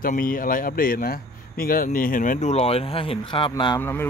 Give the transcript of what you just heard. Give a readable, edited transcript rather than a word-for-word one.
จะมีอะไรอัปเดตนะ นี่ก็นี่เห็นไหมดูรอยถ้าเห็นคราบน้ำนะไม่รู้